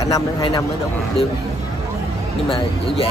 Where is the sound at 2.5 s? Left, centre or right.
Left.